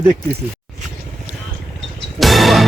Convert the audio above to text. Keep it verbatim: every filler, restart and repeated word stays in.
দেখতেছি।